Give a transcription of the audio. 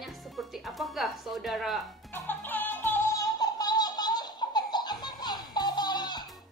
Seperti apakah saudara?